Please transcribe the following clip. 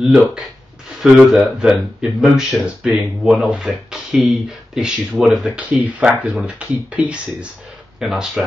Look further than emotion as being one of the key issues, one of the key factors, one of the key pieces in our stress.